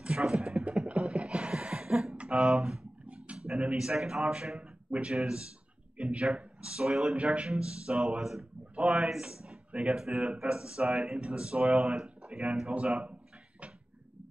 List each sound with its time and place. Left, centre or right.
0.0 s music: centre
0.8 s beatboxing: centre
2.1 s a sound: right
2.4 s speech: centre
10.9 s speech: centre
11.1 s speech: centre